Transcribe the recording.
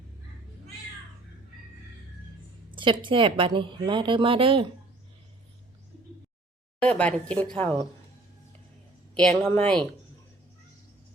แซ่บๆ บัดนี้ มาเด้อ มาเด้อ บัดนี้กินข้าว แกงหน่อไม้